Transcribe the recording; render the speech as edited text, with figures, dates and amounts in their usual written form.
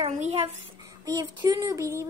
And we have two new Beanie.